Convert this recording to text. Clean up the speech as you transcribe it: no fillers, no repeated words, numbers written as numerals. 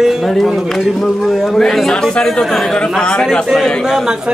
Nursery তো তৈরি করে, পাহাড়ে গাছ লাগায়।